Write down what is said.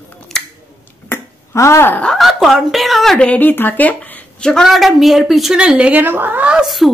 হ্যাঁ, কন্টেন্ট আমার রেডি থাকে, যে কোনো একটা মেয়ের পিছনে লেগে নেবো।